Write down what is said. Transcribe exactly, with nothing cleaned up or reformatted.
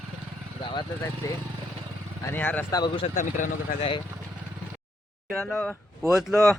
गावातलंच आहेत ते. आणि हा रस्ता बघू शकता मित्रांनो, कसा काय. मित्रांनो, पोहोचलो.